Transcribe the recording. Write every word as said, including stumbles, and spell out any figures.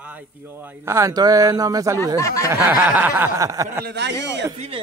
Ay, Dios, ahí. Ah, entonces no me saludes. Pero le da ahí, así.